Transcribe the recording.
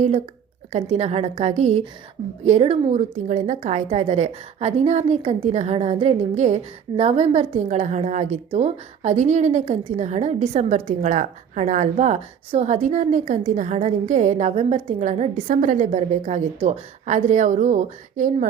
7 ಕಂತಿನ ಹಣಕ್ಕಾಗಿ 2-3 ತಿಂಗಳಿಂದ ಕಾಯ್ತಾ ಇದ್ದಾರೆ. 16ನೇ ಕಂತಿನ ಹಣ ಅಂದರೆ ನಿಮಗೆ ನವೆಂಬರ್ ತಿಂಗಳ ಹಣ ಆಗಿತ್ತು. 17ನೇ ಕಂತಿನ ಹಣ ಡಿಸೆಂಬರ್ ತಿಂಗಳ ಹಣ ಅಲ್ವಾ? ಸೊ 16ನೇ ಕಂತಿನ ಹಣ ನಿಮಗೆ ನವೆಂಬರ್ ತಿಂಗಳ ಹಣ ಡಿಸೆಂಬರಲ್ಲೇ ಬರಬೇಕಾಗಿತ್ತು. ಆದರೆ ಅವರು ಏನು.